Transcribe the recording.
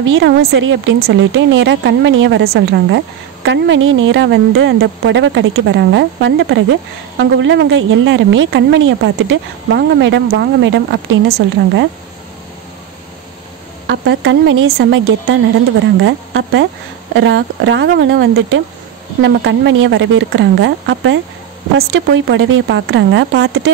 வீராவும் சரி அப்படின்னு சொல்லிட்டு நேராக கண்மணியை வர சொல்கிறாங்க. கண்மணி நேராக வந்து அந்த புடவை கடைக்கு வராங்க. வந்த பிறகு அங்கே உள்ளவங்க எல்லாருமே கண்மணியை பார்த்துட்டு வாங்க மேடம் வாங்க மேடம் அப்படின்னு சொல்கிறாங்க. அப்போ கண்மணி செம்ம கெத்தாக நடந்து வராங்க. அப்போ ராகவனும் வந்துட்டு நம்ம கண்மணியை வரவேற்கிறாங்க. அப்போ ஃபஸ்ட்டு போய் புடவையை பார்க்குறாங்க. பார்த்துட்டு